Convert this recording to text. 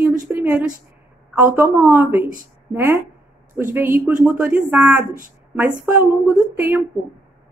Os primeiros automóveis, né? Os veículos motorizados. Mas isso foi ao longo do tempo.